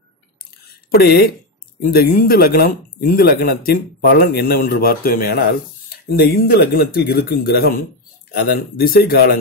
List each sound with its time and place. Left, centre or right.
0.9 s speech: left
8.7 s speech: left